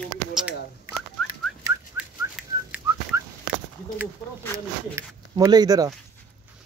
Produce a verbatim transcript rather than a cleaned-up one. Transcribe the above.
मोले इधर आ।